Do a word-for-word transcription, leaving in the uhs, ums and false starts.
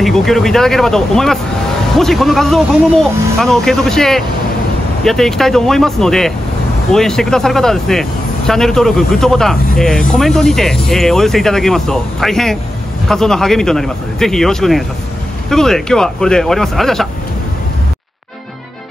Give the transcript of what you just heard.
ひご協力いただければと思います。もしこの活動を今後もあの継続してやっていきたいと思いますので、応援してくださる方はですね、チャンネル登録、グッドボタン、えー、コメントにて、えー、お寄せいただけますと大変活動の励みとなりますので、ぜひよろしくお願いします。ということで今日はこれで終わります。ありがとうございました。